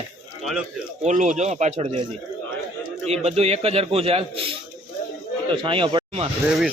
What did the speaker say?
ઓલું જો પાછળ છે હજી, એ બધું એક જ હરખું છે. હાલ, એ તો છાંયો પડમાં. 23.